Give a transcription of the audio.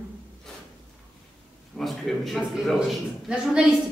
В Москве учился заочно. На журналистику.